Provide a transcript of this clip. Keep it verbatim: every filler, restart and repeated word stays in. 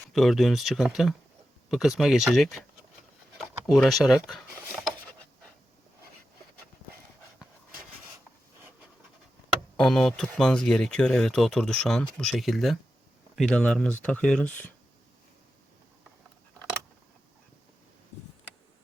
Gördüğünüz çıkıntı bu kısma geçecek. Uğraşarak onu oturtmanız gerekiyor. Evet, oturdu şu an bu şekilde. Vidalarımızı takıyoruz.